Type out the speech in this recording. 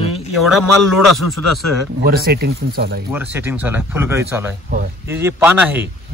एवढा माल लोड असून सुद्धा सर वर सेटिंग पण चालू आहे. वर सेटिंग चालू आहे, फुलगळी चालू आहे. होय. हे जे पान आहे.